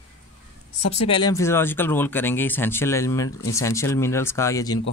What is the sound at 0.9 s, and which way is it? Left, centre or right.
Speech, centre.